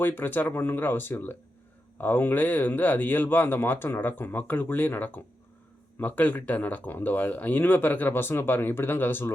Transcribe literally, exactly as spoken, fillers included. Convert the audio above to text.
போய் பிரச்சாரம் பண்ணணுங்கிற அவசியம் இல்லை. அவங்களே வந்து அது இயல்பாக அந்த மாற்றம் நடக்கும், மக்களுக்குள்ளேயே நடக்கும், மக்கள்கிட்ட நடக்கும். அந்த வாழ் இனிமேல் பிறக்கிற பசங்க பாருங்கள், இப்படி தான் கதை சொல்லுவாங்க.